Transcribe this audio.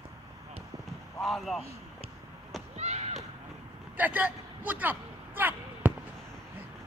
Voilà. Keke, moet trap, trap.